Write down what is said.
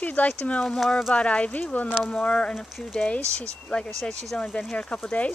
If you'd like to know more about Ivy, we'll know more in a few days. She's, like I said, she's only been here a couple days.